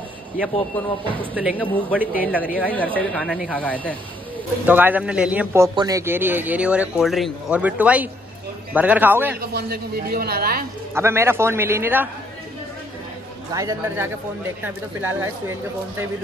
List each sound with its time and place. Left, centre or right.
1.3 s a man's voice: centre
2.6 s a man's voice: centre
4.6 s a man's voice: centre
9.5 s speech: right
11.0 s a man's voice: centre
13.5 s a man's voice: centre